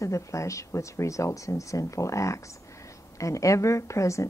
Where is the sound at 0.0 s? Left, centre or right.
Left.